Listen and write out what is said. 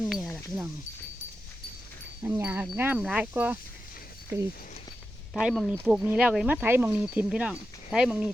นี่ล่ะพี่น้อง มันหญ้างามหลายก็ ไถหม่องนี้ปลูกนี่แล้วก็มาไถหม่องนี้ถิ่มพี่น้อง ไถหม่องนี้